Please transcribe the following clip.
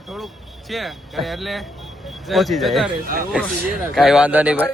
થોડુંક છે ઘરે એટલે પહોંચી જાય. જતા રહેશું. કાંઈ વાંધો નહીં ભાઈ.